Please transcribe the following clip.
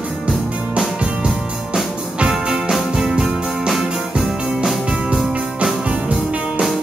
(no speech)